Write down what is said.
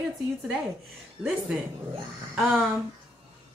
To you today. Listen,